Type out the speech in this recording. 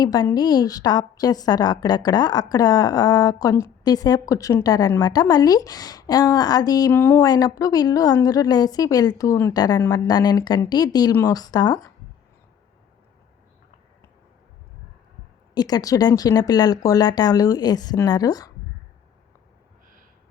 బండి స్టాప్ చేస్తారు అక్కడక్కడ. అక్కడ కొద్దిసేపు కూర్చుంటారనమాట. మళ్ళీ అది మూవ్ అయినప్పుడు వీళ్ళు అందరూ లేచి వెళ్తూ ఉంటారనమాట దాని వెనకంటి దీలు మోస్తా. ఇక్కడ చూడండి, చిన్నపిల్లలు కోలాటాలు వేస్తున్నారు.